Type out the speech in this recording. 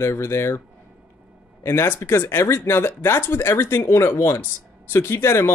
Over there. And that's because that's with everything on at once. So keep that in mind.